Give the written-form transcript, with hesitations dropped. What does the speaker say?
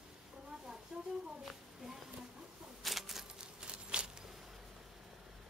この後は気象情報です。寺井さんが詳しくお伝えします。